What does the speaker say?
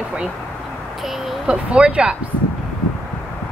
For you. Okay. Put 4 drops.